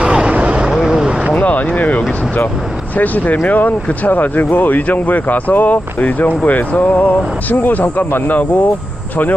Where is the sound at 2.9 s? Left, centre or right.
Left.